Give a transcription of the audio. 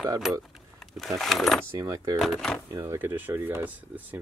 Bad, but the tension doesn't seem like they're, you know, like I just showed you guys, it seems